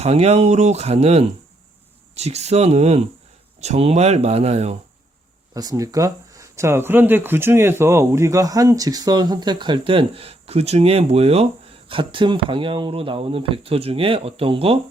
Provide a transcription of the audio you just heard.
방향으로 가는 직선은 정말 많아요. 맞습니까? 자, 그런데 그 중에서 우리가 한 직선을 선택할 땐 그 중에 뭐예요? 같은 방향으로 나오는 벡터 중에 어떤 거?